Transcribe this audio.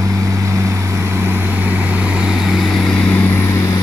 (no speech)